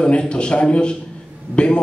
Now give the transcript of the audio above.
En estos años vemos